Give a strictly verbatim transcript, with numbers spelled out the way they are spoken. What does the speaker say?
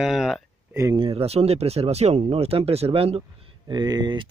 En razón de preservación, ¿no? Lo están preservando. Eh,